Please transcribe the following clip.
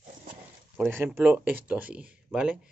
Por ejemplo, esto así, ¿vale?